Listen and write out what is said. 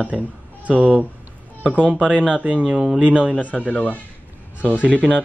Natin. So, pagkukumpara natin yung linaw nila sa dalawa. So, silipin natin.